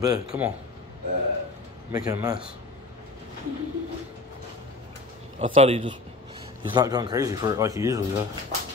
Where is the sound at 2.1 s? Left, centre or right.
Centre.